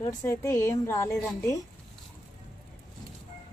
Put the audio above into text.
అయితే ఏం రాలేదండి.